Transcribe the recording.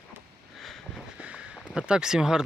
А так всім гарного.